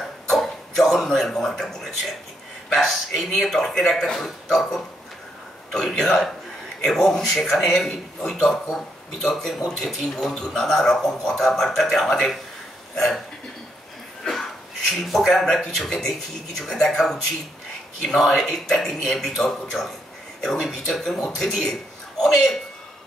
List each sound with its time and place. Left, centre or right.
0.3 s speech: centre
14.9 s speech: centre